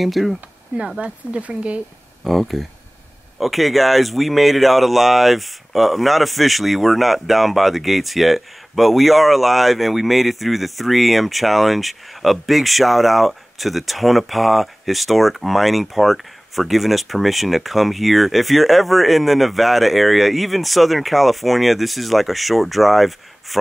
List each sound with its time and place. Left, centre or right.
0.0 s speech: centre
1.0 s speech: right
2.2 s speech: centre